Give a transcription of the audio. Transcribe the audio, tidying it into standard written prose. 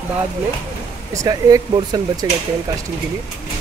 बाद में इसका एक पोर्शन बचेगा केवल कास्टिंग के लिए।